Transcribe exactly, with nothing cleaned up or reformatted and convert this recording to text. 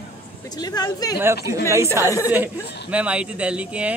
पिछले साल से? मतलब कई साल से। Ma'am I I T Delhi के हैं।